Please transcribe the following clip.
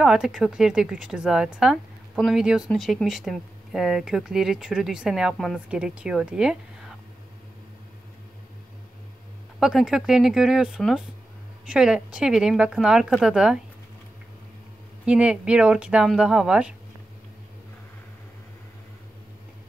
Artık kökleri de güçlü zaten. Bunun videosunu çekmiştim. Kökleri çürüdüyse ne yapmanız gerekiyor diye. Bakın köklerini görüyorsunuz. Şöyle çevireyim. Bakın arkada da yine bir orkidem daha var.